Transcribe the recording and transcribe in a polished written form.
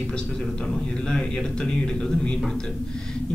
C++ எடுத்தாலும் எல்லா இடத்துலையும் இருக்கிறது மெயின் மெத்தட்.